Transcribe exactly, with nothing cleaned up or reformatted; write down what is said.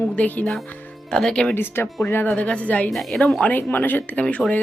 মুখ দেখি না, তাদেরকে আমি ডিস্টার্ব করি না, তাদের কাছে যাই না। এরকম অনেক মানুষের থেকে আমি সরে।